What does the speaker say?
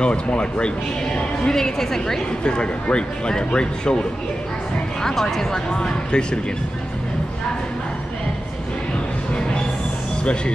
No, it's more like grape. You think it tastes like grape? It tastes like a grape soda. I thought it tasted like lime. Taste it again. Especially.